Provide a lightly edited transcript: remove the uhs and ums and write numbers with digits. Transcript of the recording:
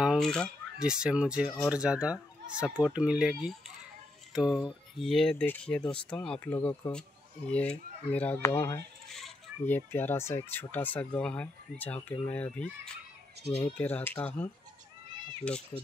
बनाऊंगा, जिससे मुझे और ज़्यादा सपोर्ट मिलेगी। तो ये देखिए दोस्तों, आप लोगों को ये मेरा गांव है। ये प्यारा सा एक छोटा सा गांव है जहाँ पे मैं अभी यहीं पे रहता हूँ। आप लोग को।